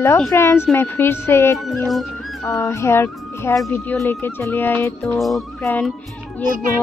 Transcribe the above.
Hello friends, मैं फिर से एक new hair video लेके चले आए। तो फ्रेंड, ये